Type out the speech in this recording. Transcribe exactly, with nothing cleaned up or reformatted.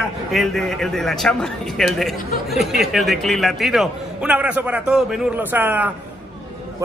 El de, el de La Chama y el de, y el de Click Latino. Un abrazo para todos, Benhur Lozada.